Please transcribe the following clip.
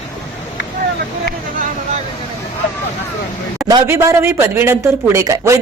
10वी 12वी पदवीनंतर पुढे काय?